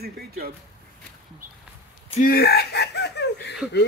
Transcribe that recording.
Paint job.